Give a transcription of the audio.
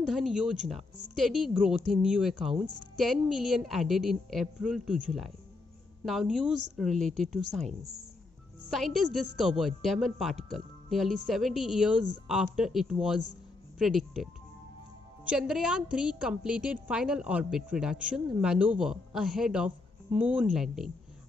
Dhan Yojana, steady growth in new accounts, 10 million added in April to July. Now news related to science. Scientists discovered demon particle nearly 70 years after it was predicted. Chandrayaan 3 completed final orbit reduction maneuver ahead of moon landing.